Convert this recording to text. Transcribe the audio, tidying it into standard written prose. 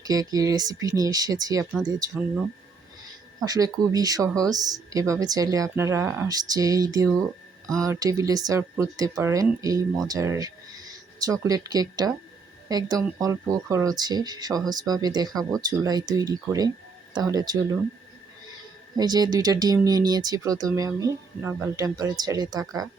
কেকের রেসিপি নিয়ে এসেছি আপনাদের জন্য। আসলে খুবই সহজ, এভাবে চাইলে আপনারা আসছে ঈদেও টেবিলে সার্ভ করতে পারেন এই মজার চকলেট কেকটা। একদম অল্প খরচে সহজভাবে দেখাবো চুলায় তৈরি করে। তাহলে চলুন, এই যে দুইটা ডিম নিয়ে নিয়েছি প্রথমে আমি নর্মাল টেম্পারেচারে থাকা।